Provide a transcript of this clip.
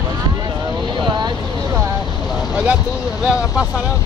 Vai subir lá, vai subir lá. Olha tudo, a passarela.